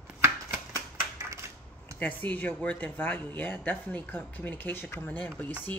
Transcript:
That sees your worth and value. Yeah, definitely communication coming in. But you see,